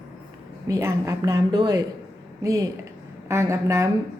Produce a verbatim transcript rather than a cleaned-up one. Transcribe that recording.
มีอ่างอาบน้ำด้วย นี่อ่างอาบน้ำ